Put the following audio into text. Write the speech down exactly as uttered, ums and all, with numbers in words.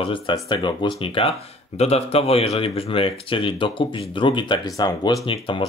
Korzystać z tego głośnika. Dodatkowo, jeżeli byśmy chcieli dokupić drugi taki sam głośnik, to możemy.